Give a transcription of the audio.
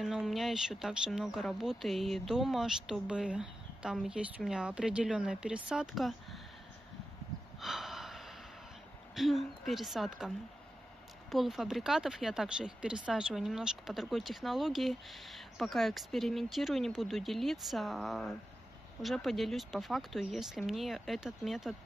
Но у меня еще также много работы и дома, чтобы там есть у меня определенная пересадка. Пересадка полуфабрикатов. Я также их пересаживаю немножко по другой технологии. Пока экспериментирую, не буду делиться, а уже поделюсь по факту, если мне этот метод